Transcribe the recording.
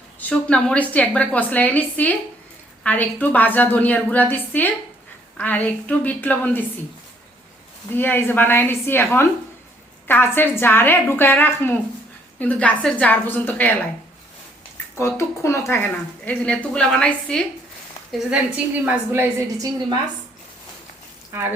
শুকনা মরিচটি একবারে কষলাই নিচ্ছি, আর একটু ভাজা ধনিয়ার গুঁড়া দিচ্ছি, আর একটু বিট লবণ দিচ্ছি, দিয়ে এই যে বানাই নিচ্ছি। এখন কাঁচের জারে ঢুকায় রাখমু, কিন্তু গাছের জার পর্যন্ত খেয়ালায় কতক্ষণও থাকে না। এই যে এতগুলা বানাইছি। এই যে দেখেন চিংড়ি মাছগুলো, এই যে এটি চিংড়ি মাছ আর।